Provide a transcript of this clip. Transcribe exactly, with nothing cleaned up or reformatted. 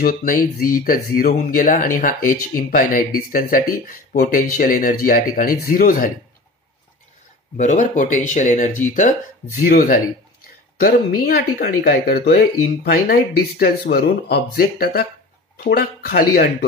होत नाही. जी इथं झिरो होऊन गेला आणि हा एच इनफायनाईट डिस्टन्ससाठी पोटेन्शियल एनर्जी या ठिकाणी झिरो झाली, बरोबर? पोटेन्शियल एनर्जी इथं झिरो झाली. तर मी या ठिकाणी काय करतोय? इनफायनाईट डिस्टन्स वरून ऑब्जेक्ट आता थोडा खाली आणतोय.